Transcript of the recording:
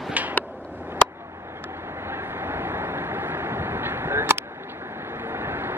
39 for.